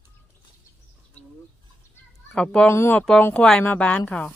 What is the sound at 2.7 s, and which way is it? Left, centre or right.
A woman's voice, left.